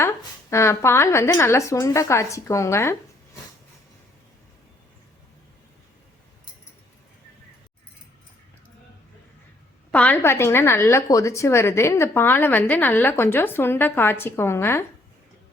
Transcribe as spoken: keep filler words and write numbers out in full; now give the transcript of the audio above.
பால் வந்து நல்லா சுண்ட காய்ச்சிக்கோங்க. பால் பார்த்திங்கன்னா நல்லா கொதிச்சு வருது. இந்த பாலை வந்து நல்லா கொஞ்சம் சுண்ட காய்ச்சிக்கோங்க.